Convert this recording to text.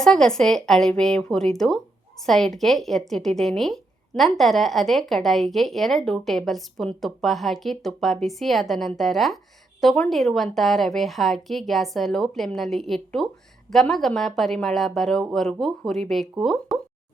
ಗಸಗಸೆ ಅಳಿವೆ ಹುರಿದು ಸೈಡ್ಗೆ ಎತ್ತಿಟ್ಟಿದ್ದೇನೆ. ನಂತರ ಅದೇ ಕಡಾಯಿಗೆ 2 ಟೇಬಲ್ ಸ್ಪೂನ್ ತುಪ್ಪ ಹಾಕಿ, ತುಪ್ಪ ಬಿಸಿಯಾದ ನಂತರ ತೊಗೊಂಡಿರುವಂಥ ರವೆ ಹಾಕಿ ಗ್ಯಾಸ ಲೋ ಫ್ಲೇಮ್ನಲ್ಲಿ ಇಟ್ಟು ಘಮ ಘಮ ಪರಿಮಳ ಬರೋವರೆಗೂ ಹುರಿಬೇಕು.